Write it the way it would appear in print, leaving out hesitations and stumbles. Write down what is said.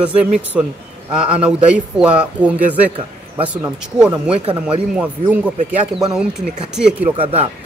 Jose Miquissone ana udhaifu wa kuongezeka, basi unamchukua unamweka na mwalimu wa viungo peke yake, bwana huyu mtu nikatie kilo kadhaa.